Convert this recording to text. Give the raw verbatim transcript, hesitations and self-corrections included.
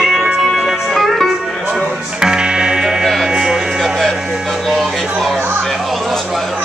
It's got that, that long eight bar.